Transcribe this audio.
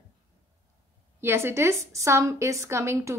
Yes, it is. Sum is coming to